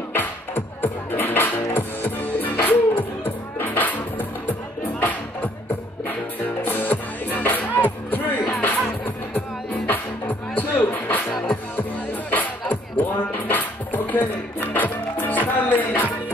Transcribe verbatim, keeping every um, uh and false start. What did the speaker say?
Three, two, one. Okay. Starling.